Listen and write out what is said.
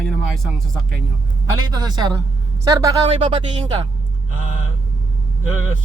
Nyo na maayos ang sasakyan nyo. Halito sa sir. Sir, baka may babatiin ka. Ah,